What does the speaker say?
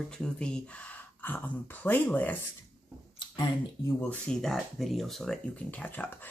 To the playlist, and you will see that video so that you can catch up.